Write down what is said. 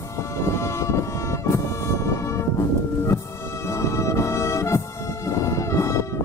(no speech)